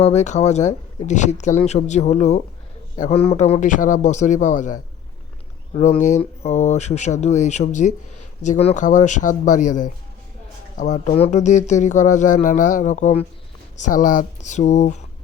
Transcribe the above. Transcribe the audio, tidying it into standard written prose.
ভাবে খাওয়া যায়। এটি শীতকালীন সবজি হলেও এখন মোটামুটি সারা বছরই পাওয়া যায়। রঙিন ও সুস্বাদু এই সবজি যে কোনো খাবারের স্বাদ বাড়িয়ে দেয়। আবার টমেটো দিয়ে তৈরি করা যায় নানা রকম সালাদ, স্যুপ।